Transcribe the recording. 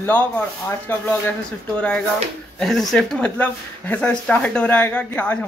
Vlog. और आज का व्लॉग ऐसे शिफ्ट हो रहा है, ऐसे शिफ्ट मतलब ऐसा स्टार्ट हो रहा है कि आज।